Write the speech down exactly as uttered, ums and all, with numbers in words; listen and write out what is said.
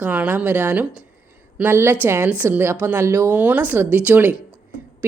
കാണാൻ വരാനും നല്ല ചാൻസ് ഉണ്ട്. അപ്പോൾ നല്ലോണം ശ്രദ്ധിച്ചോളി.